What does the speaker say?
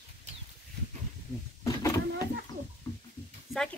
Saki.